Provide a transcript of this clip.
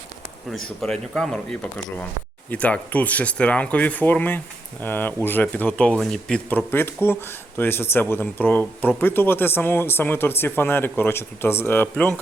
Включу передню камеру і покажу вам. І так, тут шестирамкові форми, вже підготовлені під пропитку. Тобто оце будемо пропитувати самі торці фанери. Коротше, тут пленка.